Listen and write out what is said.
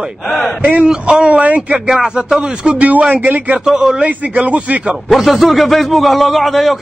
In onlineka ganacsatadu isku diiwaan gelin karto oo laysinka lagu sii karo. War dastuurka Facebook ah looga codeeyo.